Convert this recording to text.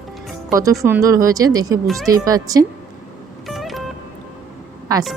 কত সুন্দর হয়েছে দেখে বুঝতেই পারছেন। আজ।